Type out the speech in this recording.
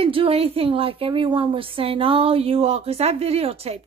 Do anything like everyone was saying, oh, you all, because I videotaped.